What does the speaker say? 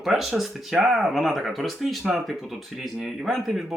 Перша стаття, вона така туристична, типу тут різні івенти відбуваються.